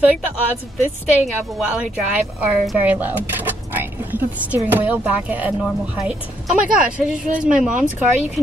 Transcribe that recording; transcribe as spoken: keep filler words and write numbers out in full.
Feel like the odds of this staying up while I drive are very low. All right, I can put the steering wheel back at a normal height. Oh my gosh, I just realized my mom's car, you can